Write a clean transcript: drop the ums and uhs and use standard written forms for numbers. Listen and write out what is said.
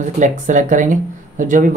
Select करेंगे। तो जो भी।